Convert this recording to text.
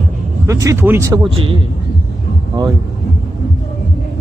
그렇지, 돈이 최고지. 어휴.